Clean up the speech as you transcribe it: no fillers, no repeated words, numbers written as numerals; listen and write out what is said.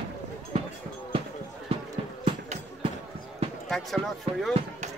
Thanks a lot for you.